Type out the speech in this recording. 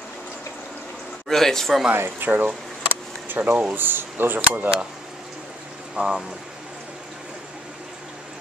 Really, it's for my turtles. Those are for the